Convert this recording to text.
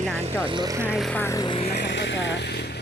ลานจอดรถให้ฟากนู้นนะคะ ก็จะ